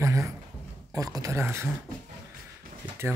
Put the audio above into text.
Mana orqa tarafi. Bitta.